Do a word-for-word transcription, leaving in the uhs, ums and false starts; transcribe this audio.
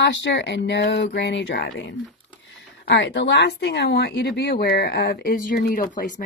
Posture and no granny driving. All right, the last thing I want you to be aware of is your needle placement.